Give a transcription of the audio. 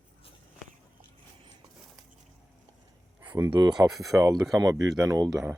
Fındığı hafife aldık ama birden oldu ha.